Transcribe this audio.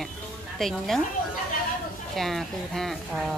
ទិញហ្នឹងចាគឺថា។